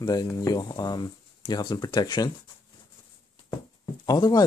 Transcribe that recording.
Then you'll have some protection. Otherwise,